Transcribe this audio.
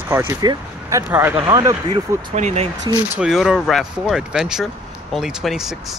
Car Chief here at Paragon Honda. Beautiful 2019 Toyota RAV4 Adventure, only 26.